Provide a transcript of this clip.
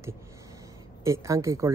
E anche i